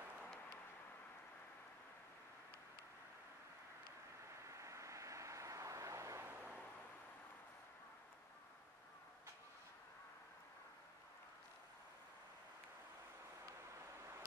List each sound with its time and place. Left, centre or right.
4.5 s vehicle: right